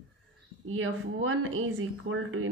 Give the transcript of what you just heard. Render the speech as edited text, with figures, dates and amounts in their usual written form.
F1 is equal to.